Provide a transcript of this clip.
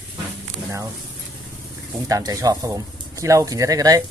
มะนาว ปรุงตามใจชอบครับผม ขี้เหล้ากิ๋นจะได้ก็ได้